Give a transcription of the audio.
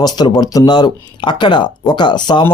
అవస్థలు పడుతున్నారు. అక్కడ ఒక.